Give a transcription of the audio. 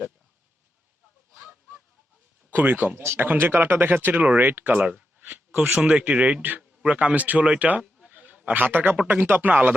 টাকা, খুবই কম। এখন যে কালারটা দেখাচ্ছে এটা হলো রেড কালার, খুব সুন্দর একটি রেড। পুরো কামিজটি হলো এটা, আর হাতার কাপড়টা কিন্তু আপনার আলাদা।